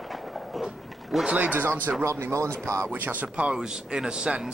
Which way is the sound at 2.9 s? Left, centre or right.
Right.